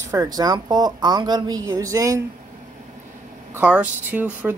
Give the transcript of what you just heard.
For example, I'm going to be using Cars 2 for